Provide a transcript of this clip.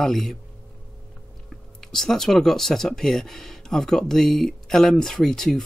Value. So that's what I've got set up here. I've got the LM324